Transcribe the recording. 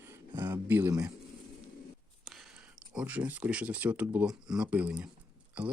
білими. Отже, скоріше за все, тут було напилення. Але